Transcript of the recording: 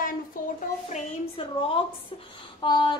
And photo frames, rocks.